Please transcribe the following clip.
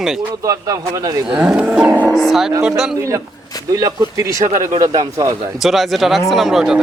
নেই। কোনো দরদাম হবে না রে গরু। সাইড করে দেন। 2,30,000 গরুর দাম চাওয়া যায়। জোড়ায় যেটা রাখছেন আমরা ওইটা।